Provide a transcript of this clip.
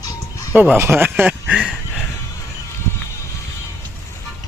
ও বাবা।